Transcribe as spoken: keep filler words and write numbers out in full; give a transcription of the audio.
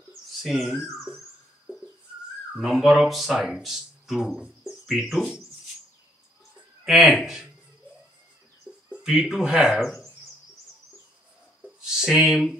Same number of sites to P two and P two have same.